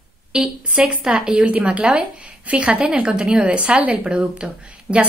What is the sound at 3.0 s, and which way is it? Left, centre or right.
A woman's voice, right.